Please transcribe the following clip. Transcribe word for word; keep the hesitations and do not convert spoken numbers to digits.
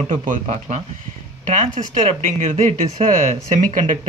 மட்டும் இப்போது பார்க்கலாம். டிரான்சிஸ்டர் அப்படிங்கிறது it is a semiconductor.